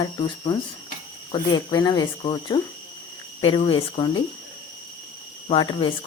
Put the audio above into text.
2 spoons, కొద్దిగా ఎక్కువైనా వేసుకోవచ్చు. పెరుగు వేసుకోండి. వాటర్ వేసుకో.